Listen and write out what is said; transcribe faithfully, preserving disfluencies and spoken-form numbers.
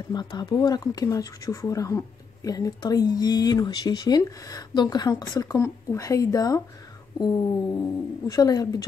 ما طابو راكم كيما راكم تشوفوا راهم يعني طريين وهشيشين. Donc راح نقص لكم وحيده و... وان شاء الله يا ربي.